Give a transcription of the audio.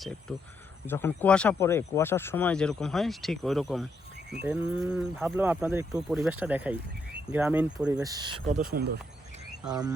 একটু যখন কুয়াশা পড়ে, কুয়াশার সময় যেরকম হয় ঠিক ওই রকম। দেন ভাবলাম আপনাদের একটু পরিবেশটা দেখাই, গ্রামীণ পরিবেশ কত সুন্দর।